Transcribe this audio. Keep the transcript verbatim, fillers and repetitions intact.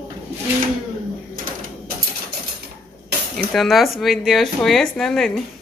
Então nosso vídeo de hoje foi esse, né, Nene?